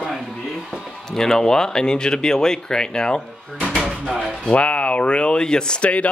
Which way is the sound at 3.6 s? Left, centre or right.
Centre.